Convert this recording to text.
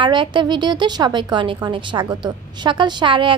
আরও একটা ভিডিওতে সবাইকে অনেক অনেক স্বাগত। সকাল 11:30।